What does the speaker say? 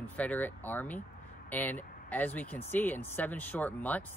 Confederate Army. And as we can see, in 7 short months,